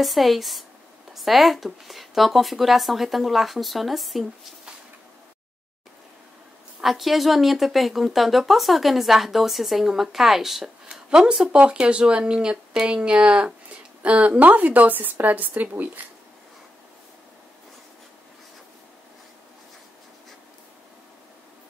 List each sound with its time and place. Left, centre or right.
0.0 s speech: centre
6.8 s speech: centre; by 16.1 s right